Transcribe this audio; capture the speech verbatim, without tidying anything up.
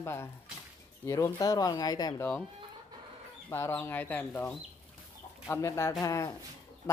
បាទនិយាយរួមទៅរាល់ថ្ងៃតែម្ដងបាទរាល់ថ្ងៃតែម្ដងអត់មានដែលថា។